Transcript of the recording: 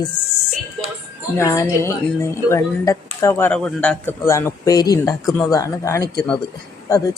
ഞാൻ ഇന്ന് വെണ്ടക്ക വറവുണ്ടാക്കുന്നതാണ്, ഉപ്പേരി ഉണ്ടാക്കുന്നതാണ് കാണിക്കുന്നത്. അത്.